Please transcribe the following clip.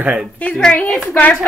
He's wearing his scarf.